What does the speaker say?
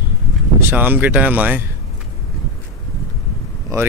शाम के टाइम आए और।